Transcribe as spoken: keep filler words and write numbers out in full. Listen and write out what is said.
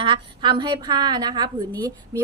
นะคะทำให้ผ้านะคะ ผืนนี้มี